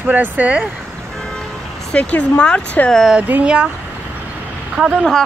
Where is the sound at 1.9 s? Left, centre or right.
Left.